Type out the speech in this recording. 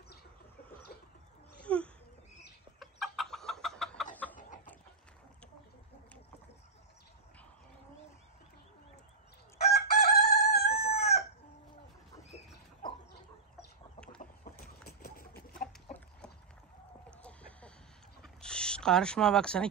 Şş, karışma bak, seni.